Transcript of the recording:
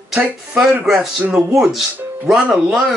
Take photographs in the woods, run alone.